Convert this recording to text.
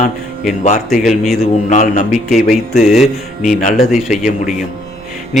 என் வார்த்தைகள் மீது உன்னால் நம்பிக்கை வைத்து நீ நல்லதை செய்ய முடியும். நீ.